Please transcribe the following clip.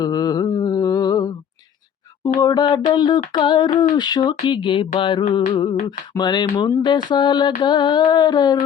ಓಡಾಡಲು ಕಾರು, ಶೋಕಿಗೆ ಬಾರು, ಮನೆ ಮುಂದೆ ಸಾಲಗಾರರು.